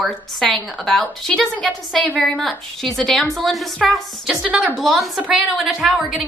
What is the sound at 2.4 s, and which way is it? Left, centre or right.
A woman's voice, centre.